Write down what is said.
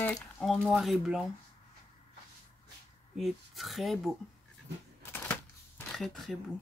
En noir et blanc. Il est très beau. Très très beau.